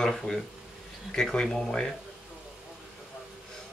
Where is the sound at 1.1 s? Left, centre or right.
Centre.